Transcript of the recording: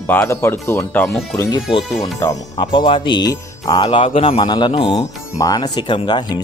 బాధపడుతూ ఉంటాము, కృంగిపోతూ ఉంటాము. అపవాది అలాగున మనలను మానసికంగా.